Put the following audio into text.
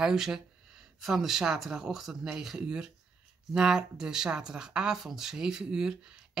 Van de zaterdagochtend 9 uur naar de zaterdagavond 7 uur.